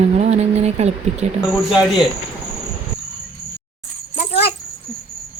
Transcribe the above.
ഞങ്ങൾ അവനങ്ങനെ കളിപ്പിക്കട്ടോ. ചാടിയേ.